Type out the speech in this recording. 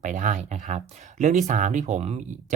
ไปได้นะครับ เรื่องที่ 3 ที่ผมจะ